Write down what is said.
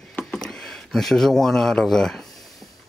This is the one out of the